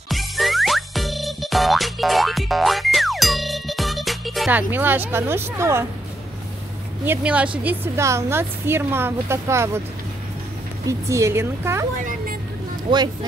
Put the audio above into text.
Так, Милашка, ну что? Нет, Милаша, иди сюда. У нас фирма вот такая вот Петелинка. Ой,